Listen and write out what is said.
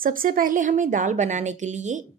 सबसे पहले हमें दाल बनाने के लिए